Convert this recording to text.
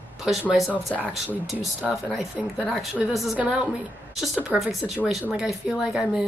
Push myself to actually do stuff, and I think that actually this is gonna help me. It's just a perfect situation. Like, I feel like I'm